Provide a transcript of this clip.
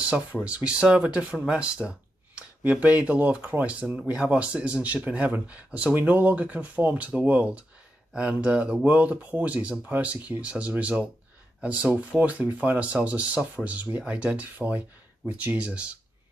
Sufferers. We serve a different master. We obey the law of Christ and we have our citizenship in heaven. And so we no longer conform to the world. And the world opposes and persecutes as a result. And so fourthly, we find ourselves as sufferers as we identify with Jesus.